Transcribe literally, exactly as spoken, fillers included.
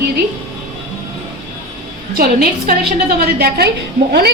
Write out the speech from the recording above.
দিই। চলো, নেক্সট কালেকশনটা তোমাদের দেখাই। অনেক।